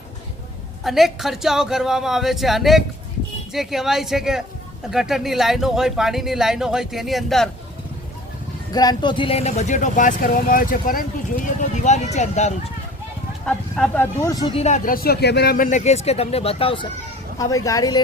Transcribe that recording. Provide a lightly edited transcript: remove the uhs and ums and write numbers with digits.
અનેક ખર્ચાઓ કરવામાં આવે છે. અનેક જે કહેવાય છે કે ગટરની લાઈનો હોય, પાણીની લાઈનો હોય, તેની અંદર ગ્રાન્ટોથી લઈને બજેટો પાસ કરવામાં આવે છે, પરંતુ જોઈએ તો દીવા નીચે અંધારું છે. આ દૂર સુધીના દ્રશ્યો કેમેરામેનને કહીશ કે તમને બતાવશે. આ ભાઈ ગાડી લઈને.